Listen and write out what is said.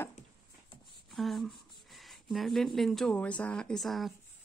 You know, Lindt Lindor is our